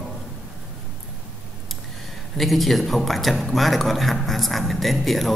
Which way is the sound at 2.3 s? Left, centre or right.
Centre.